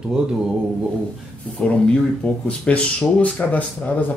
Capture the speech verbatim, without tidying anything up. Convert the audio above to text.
Todo, ou, ou, foram mil e poucas pessoas cadastradas.